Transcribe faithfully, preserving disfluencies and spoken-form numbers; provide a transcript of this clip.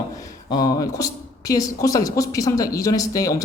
어, 코스피에서, 코스닥에서 코스피 상장 이전 했을 때 엄청.